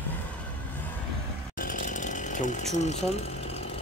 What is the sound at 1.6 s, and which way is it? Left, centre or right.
Ratchet, left.